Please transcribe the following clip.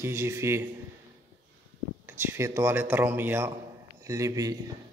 كتجي فيه طواليت رومية اللي.